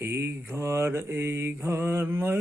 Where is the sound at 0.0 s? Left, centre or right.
Right.